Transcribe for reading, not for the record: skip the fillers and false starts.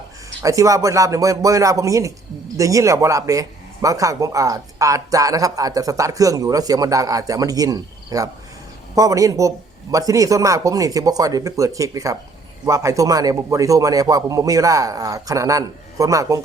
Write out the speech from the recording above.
ไอ้ที่ว่าบ่รับเนี่ยบ่เวลาผมได้ยินแล้วบ่รับเด้บางครั้งผมอาจจะนะครับ อาจจะสตาร์ทเครื่องอยู่แล้วเสียงมันดังอาจจะไม่ได้ยินนะครับ พอมันได้ยินปุ๊บบัดที่นี่ส่วนมากผมนี่สิบ่ค่อยได้ไปเปิดเช็คเลยครับว่าไผโทรมาเนี่ยบ่ได้โทรมาเนี่ยเพราะว่าผมบ่มีเวลาขณะนั้นส่วนมากผม